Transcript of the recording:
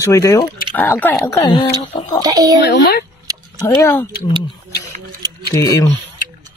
Suway tayo. Okay. May umar? Ayo. TM.